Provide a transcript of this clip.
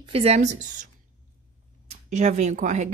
Fizemos isso. Já venho com a